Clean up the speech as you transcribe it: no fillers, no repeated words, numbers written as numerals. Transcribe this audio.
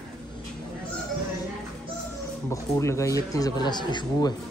बखूर लगाई, इतनी ज़बरदस्त खुशबू है।